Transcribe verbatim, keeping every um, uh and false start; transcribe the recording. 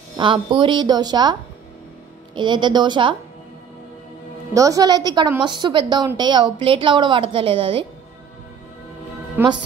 పూరి దోశ, ఇదైతే దోశ. దోశలు అయితే ఇక్కడ మస్తు పెద్ద ఉంటాయి, అవి ప్లేట్లో కూడా పడతలేదు, అది మస్తు.